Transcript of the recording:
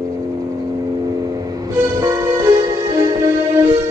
(no speech)